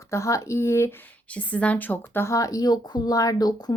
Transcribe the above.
daha iyi, işte sizden çok daha iyi okullarda okumuş.